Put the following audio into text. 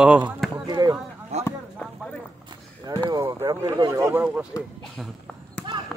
Oh. Okay kayo. Ha? Yan mo, pero ko, over ko class A.